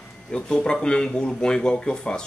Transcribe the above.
Eu tô pra comer um bolo bom igual o que eu faço.